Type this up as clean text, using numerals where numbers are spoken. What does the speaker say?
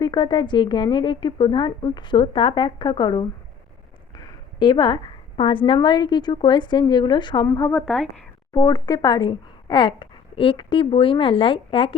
অভিজ্ঞতা যে জ্ঞানের একটি প্রধান উৎস তা ব্যাখ্যা করো। এবার 5 নম্বরের কিছু কোয়েশ্চেন যেগুলো সম্ভবতায় পড়তে পারে। 1, একটি বইমেলায় এক।